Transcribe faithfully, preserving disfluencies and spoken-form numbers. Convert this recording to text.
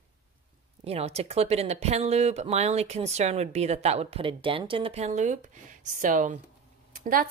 You know, to clip it in the pen loop. My only concern would be that that would put a dent in the pen loop. So that's